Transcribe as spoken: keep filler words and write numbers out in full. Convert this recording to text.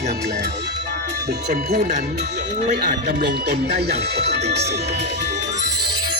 งำแล้ว บุคคลผู้นั้นไม่อาจดำรงตนได้อย่างปกติสุข